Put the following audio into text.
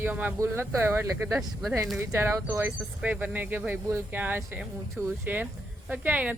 વિડીયોમાં બુલ નતો આવ્યો, એટલે કદાચ બધાને વિચાર આવતો હોય સબસ્ક્રાઈબરને કે ભાઈ, બુલ ક્યાં હશે, હું છું છે, તો ક્યાંય.